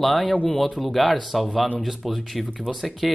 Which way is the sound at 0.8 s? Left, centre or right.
Centre.